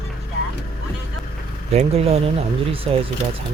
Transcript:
랭글러는 앞유리 사이즈가